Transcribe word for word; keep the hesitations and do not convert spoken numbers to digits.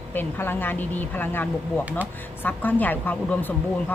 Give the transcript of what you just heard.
เป็นพลังงานดีๆ พลังงานบวกๆเนาะทรัพย์ก้อนใหญ่ความอุดมสมบูรณ์ความ